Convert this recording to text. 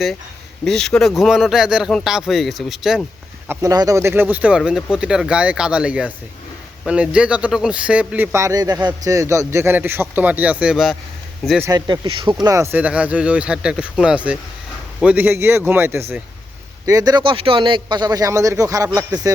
বিশেষ করে ঘুমানোটা এদের এখন টাফ হয়ে গেছে, বুঝছেন? আপনারা হয়তো দেখলে বুঝতে পারবেন যে প্রতিটার গায়ে কাদা লেগে আছে। মানে যে যতটুকু সেফলি পারে, দেখা যাচ্ছে যেখানে একটু শক্ত মাটি আছে বা যে সাইডটা একটু শুকনা আছে, দেখা যাচ্ছে যে ওই সাইডটা একটু শুকনা আছে, ওই দিকে গিয়ে ঘুমাইতেছে। তো এদেরও কষ্ট অনেক, পাশাপাশি আমাদেরকেও খারাপ লাগতেছে।